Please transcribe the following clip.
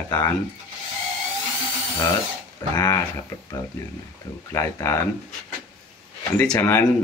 Kelihatan. Baut. Nah, dapat bautnya. Nah, tuh kelihatan. Nanti jangan.